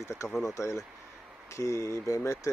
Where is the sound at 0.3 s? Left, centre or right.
Centre.